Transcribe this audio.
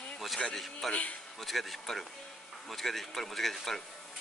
持ち替えて引っ張る、持ち替えて引っ張る、持ち替えて引っ張る、持ち替えて引っ張る。